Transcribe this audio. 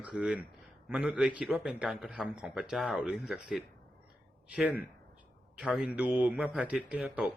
คืน มนุษย์เลยคิดว่าเป็นการกระทำของพระเจ้าหรือสิ่งศักดิ์สิทธิ์ เช่น ชาวฮินดูเมื่อพระอาทิตย์ใกล้จะตก